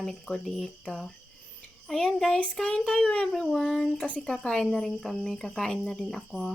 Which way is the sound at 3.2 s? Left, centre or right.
Centre.